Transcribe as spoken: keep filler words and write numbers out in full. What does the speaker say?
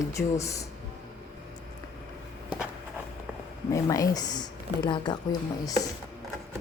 Juice. May mais. Nilaga ko yung mais.